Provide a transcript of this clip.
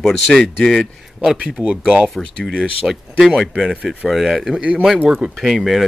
But say it did, a lot of people with golfers do this, like they might benefit from that. It might work with pain management.